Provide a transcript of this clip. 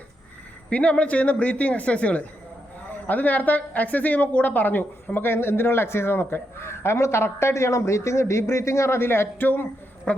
പിന്നെ നമ്മൾ ചെയ്യുന്ന ബ്രീത്തിങ് എക്സസൈസുകൾ, അത് നേരത്തെ എക്സസൈസ് ചെയ്യുമ്പോൾ കൂടെ പറഞ്ഞു നമുക്ക് എന്തിനുള്ള എക്സസൈസാണെന്നൊക്കെ. അത് നമ്മൾ കറക്റ്റായിട്ട് ചെയ്യണം. Breathing, deep breathing പറഞ്ഞാൽ അതിൽ ഏറ്റവും